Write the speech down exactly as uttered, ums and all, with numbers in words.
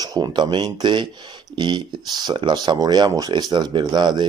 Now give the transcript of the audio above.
juntamente y las saboreamos estas verdades.